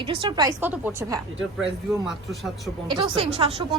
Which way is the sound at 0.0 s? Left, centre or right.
Centre.